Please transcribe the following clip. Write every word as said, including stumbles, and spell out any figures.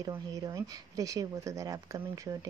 Hero heroine Rishi Vasudhara upcoming shooting.